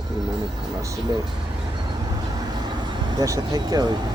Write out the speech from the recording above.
মনে ভালো আসলে দেশে থেকে ওই।